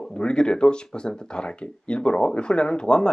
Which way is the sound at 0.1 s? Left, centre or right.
Centre.